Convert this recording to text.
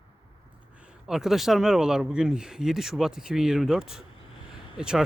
Arkadaşlar merhabalar. Bugün 7 Şubat 2024.